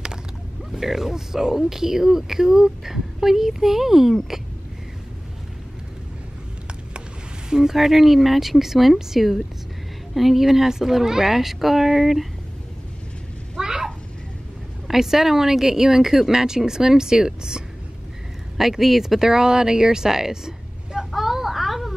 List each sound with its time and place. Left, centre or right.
0.7 s speech: centre
7.4 s speech: centre
13.6 s a sound: centre
14.9 s speech: centre
18.6 s speech: centre
21.1 s a sound: centre